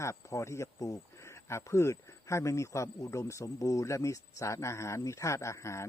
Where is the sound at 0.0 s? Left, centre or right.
Left.